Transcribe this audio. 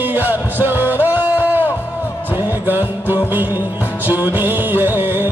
গান শোনো, যে গান তুমি শুনিয়ে।